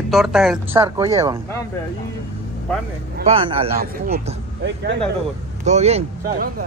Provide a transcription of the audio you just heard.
¿Tortas el charco llevan? No, hombre, ahí panes. Pan a la puta. Ey, ¿qué onda, bro? ¿Todo bien? ¿Qué onda?